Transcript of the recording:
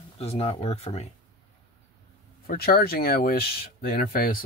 Does not work for me. For charging, I wish the interface